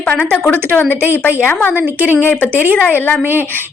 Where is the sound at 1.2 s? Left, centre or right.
Left.